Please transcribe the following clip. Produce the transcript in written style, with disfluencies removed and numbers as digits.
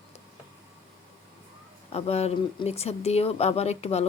আবার মিক্সার দিয়েও আবার একটু ভালো।